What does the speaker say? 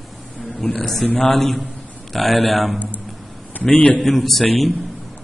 ونقسمها عليهم. تعالى يا عم، 192.